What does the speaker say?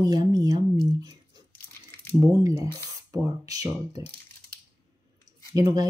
Yummy, yummy. Boneless pork shoulder. You know, guys,